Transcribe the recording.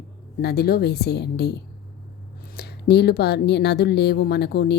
నదిలో వేసేయండి. నదులు లేవు మనకు.